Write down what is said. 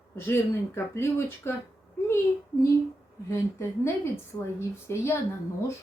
Жирненька плівочка. Ні, ні. Гляньте, не відслоївся. Я наношу.